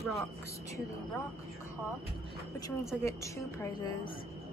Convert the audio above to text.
Rocks to the Rock Cop, which means I get two prizes.